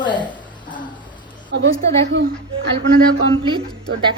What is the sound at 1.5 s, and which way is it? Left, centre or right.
Speech, right.